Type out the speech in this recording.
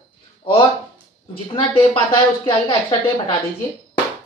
और जितना टेप आता है उसके आगे का एक्स्ट्रा टेप हटा दीजिए।